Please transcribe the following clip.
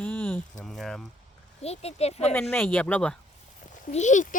งาม Hittat det ว่าแม่นแม่เหยียบแล้วบ่ Vi hittade.